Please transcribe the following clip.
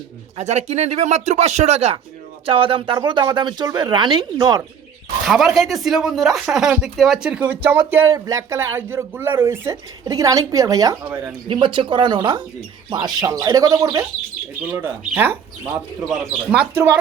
আর যারা কিনে নেবে মাত্র 500 টাকা চাওয়া দাম, তারপরে দামাদামি চলবে। রানিং নর খাবার খাইতেছিল বন্ধুরা, দেখতে পাচ্ছেন খুবই চমৎকার ব্ল্যাক কালার আরেক জোড়া গুল্লা রয়েছে। এটা কি রানিং পেয়ার ভাইয়া? হ্যাঁ ভাই, রানিং। ডিম বাচ্চা করানো না? জি। মাশাআল্লাহ। এটা কত পড়বে? এই গোল্লাটা হ্যাঁ, মাত্র 1200 টাকা। মাত্র।